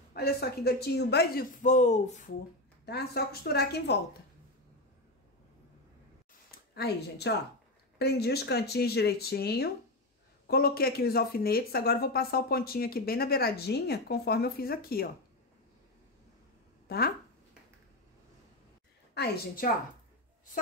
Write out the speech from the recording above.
Olha só que gatinho mais de fofo, tá? Só costurar aqui em volta. Aí, gente, ó. Prendi os cantinhos direitinho. Coloquei aqui os alfinetes. Agora, vou passar o pontinho aqui bem na beiradinha, conforme eu fiz aqui, ó. Tá? Aí, gente, ó.